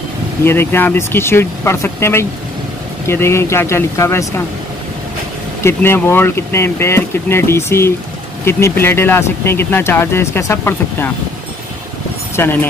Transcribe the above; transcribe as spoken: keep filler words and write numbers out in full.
ये देखते हैं आप इसकी शीट पढ़ सकते हैं भाई, ये देखें क्या क्या लिखा हुआ है इसका, कितने वोल्ट, कितने एम्पेयर, कितने डीसी, कितनी प्लेटें ला सकते हैं, कितना चार्ज है इसका, सब पढ़ सकते हैं आप। चलें।